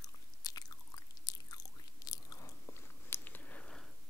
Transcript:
(no speech)